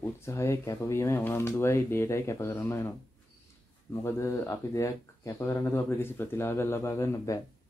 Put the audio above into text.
උත්සාහයයි කැපවීමයි උනන්දුවයි ඩේටයි කැප කරන්න වෙනවා. මොකද අපි දෙයක් කැප කරන්නේ නැතුව අපිට කිසි ප්‍රතිලාභයක් ලබා ගන්න බෑ.